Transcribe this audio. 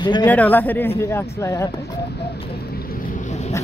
Regret होला फेरि मेरो एक्सलाई यार।